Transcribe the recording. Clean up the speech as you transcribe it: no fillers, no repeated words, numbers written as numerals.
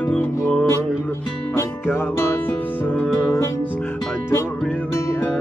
The one. I got lots of sons. I don't really.